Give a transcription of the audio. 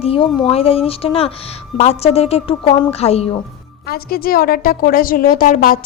দিও, ময়দা জিনিসটা না বাচ্চাদেরকে একটু কম খাইও। আজকে যে অর্ডারটা করেছিল তার বাচ্চা।